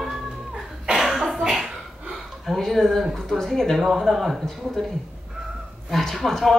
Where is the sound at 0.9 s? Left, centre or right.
Centre.